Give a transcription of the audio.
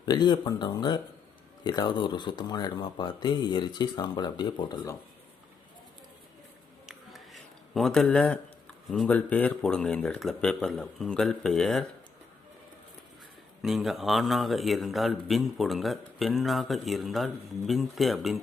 வெளியே பண்ணுறவங்க ஏதாவது ஒரு சுத்தமான இடமா பார்த்து எரித்து சாம்பல் அப்படியே போட்டுடலாம். முதல்ல உங்கள் பெயர் போடுங்க. இந்த இடத்துல பேப்பரில் உங்கள் பெயர். நீங்கள் ஆணாக இருந்தால் பின் போடுங்க, பெண்ணாக இருந்தால் பின்தே அப்படின்னு.